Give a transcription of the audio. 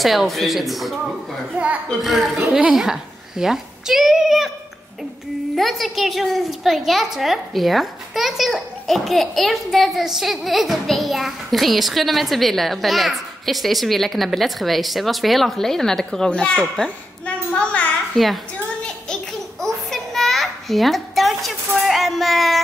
Zelf is het. Ja. Ja. Tuurlijk. Net een keer zo'n spaghetti. Ja. Dat ik eerst net een zin in de billen. Je ging je schudden met de billen op ballet. Ja. Gisteren is ze weer lekker naar ballet geweest. Het was weer heel lang geleden na de coronastop, hè? Maar mama, toen ik ging oefenen, dat dansje voor.